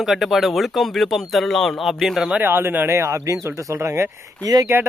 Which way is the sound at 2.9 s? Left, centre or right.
Right.